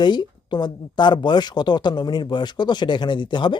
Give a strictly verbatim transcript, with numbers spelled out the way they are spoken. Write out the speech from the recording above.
তোমার তার বয়স কত, অর্থাৎ নমিনির বয়স কত, সেটা এখানে দিতে হবে।